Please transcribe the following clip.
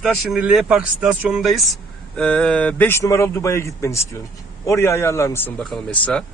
Şimdi L Park istasyonundayız. 5 numaralı Dubai'ye gitmeni istiyorum. Oraya ayarlar mısın bakalım Esra?